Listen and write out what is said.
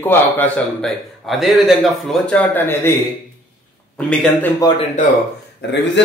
ఎక్కువ అవకాశాలు ఉంటాయి. అదేవిధంగా ఫ్లో చార్ట్ అనేది మీకు ఎంత ఇంపార్టెంటో రివిజన్.